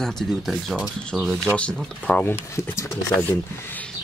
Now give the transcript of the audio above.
Have to do with the exhaust, so the exhaust is not the problem. It's because I've been